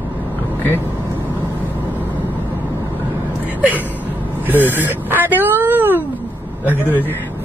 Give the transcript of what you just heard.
Oke. Gitu gak sih? Aduh. Ah, gitu gak sih?